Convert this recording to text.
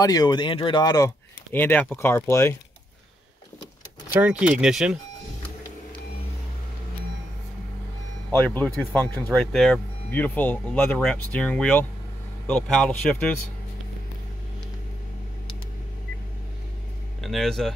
Audio with Android Auto and Apple CarPlay. Turnkey ignition. All your Bluetooth functions right there. Beautiful leather wrapped steering wheel. Little paddle shifters. And there's a